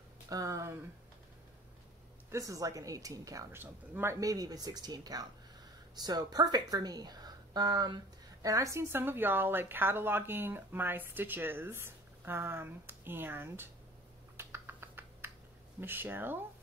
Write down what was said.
This is like an 18 count or something, maybe even 16 count. So perfect for me. And I've seen some of y'all like cataloging my stitches. And Michelle.